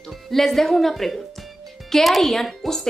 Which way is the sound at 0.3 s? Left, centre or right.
Centre.